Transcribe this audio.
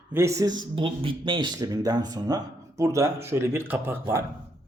Ve siz bu bitme işleminden sonra burada şöyle bir kapak var.